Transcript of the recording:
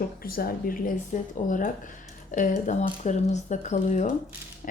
Çok güzel bir lezzet olarak damaklarımızda kalıyor.